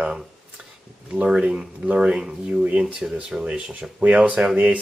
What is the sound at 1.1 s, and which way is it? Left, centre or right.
Speech, right.